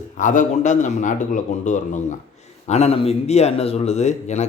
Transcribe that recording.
அதை கொண்டாந்து நம்ம நாட்டுக்குள்ளே கொண்டு வரணுங்க. ஆனால் நம்ம இந்தியா என்ன சொல்லுது? எனக்கு.